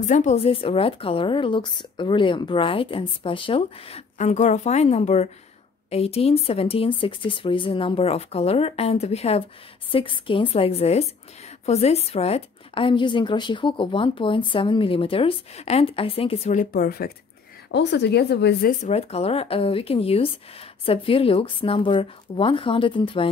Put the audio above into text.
Example, this red color looks really bright and special. Angorafine number 181763 is the number of color, and we have 6 skeins like this. For this thread, I am using crochet hook of 1.7 millimeters, and I think it's really perfect. Also, together with this red color, we can use Sapphire Lux number 120.